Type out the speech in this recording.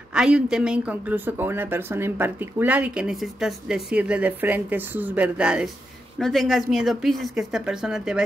Hay un tema inconcluso con una persona en particular y que necesitas decirle de frente sus verdades. No tengas miedo, Piscis, que esta persona te va a